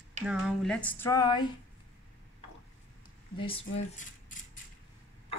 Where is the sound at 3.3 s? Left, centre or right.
Centre.